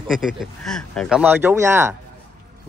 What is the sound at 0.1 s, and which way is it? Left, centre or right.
Speech, centre.